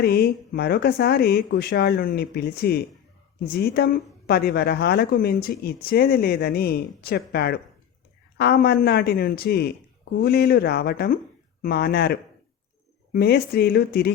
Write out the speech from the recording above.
మరొకసారి కుశాలుణ్ణి పిలిచి జీతం 10 వరహాలకు మించి ఇచ్చేది లేదని చెప్పాడు. ఆ మర్నాటి నుంచి కూలీలు రావటం మానారు. మేస్త్రీలు తిరిగి.